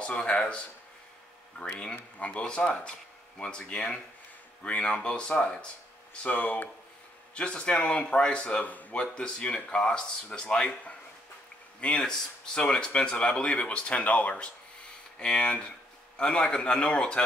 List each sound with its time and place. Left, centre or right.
0.0 s speech: left
2.1 s speech: left
6.2 s speech: left
7.3 s speech: left